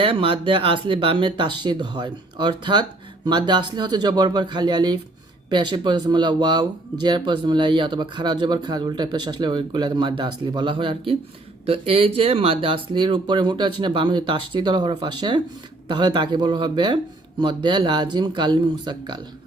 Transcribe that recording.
মাদ্দে আসলি বামে তাসদিদ হয়, অর্থাৎ মাদ্দে আসলি হচ্ছে জবর পর খালি আলিফ, পেশের পর জসমলা ওয়াও, জের পর জসমলা ইয়া, অথবা খারা জবর খারা উল্টা পেশ আসলে ওইগুলো মাদ্দে আসলি বলা হয় আর কি। তো এই যে মাদ্দে আসলির উপরে মোটা চিহ্ন বামে যদি তাসদিদ হরফ আসে তাহলে তাকে বলা হবে মধ্যে লাজিম কালমি মুসাক্কাল।